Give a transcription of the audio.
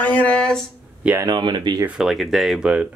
Ass. Yeah, I know I'm going to be here for like a day, but